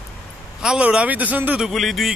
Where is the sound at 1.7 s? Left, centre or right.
Centre.